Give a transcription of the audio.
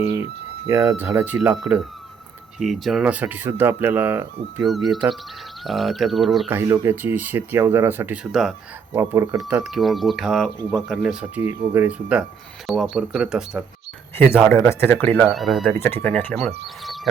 या झाडाची लाकडं ही जळणासाठी सुद्धा आपल्याला उपयोगी येतात. त्याचबरोबर काही लोक याची शेती अवजारासाठी सुद्धा वापर करतात किंवा गोठा उभा करण्यासाठी वगैरे सुद्धा वापर करत असतात. हे झाड रस्त्याच्या कडेला रहदारीच्या ठिकाणी असल्यामुळं.